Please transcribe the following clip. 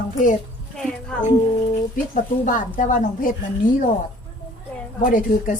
น้องเพชร แม่นครับ โอ้ปิดประตูบ้านแต่ว่าน้องเพชรนั่นหนีรอด แม่นครับ บ่ได้ถือกระ